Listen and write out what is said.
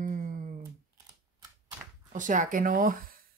O sea, que no.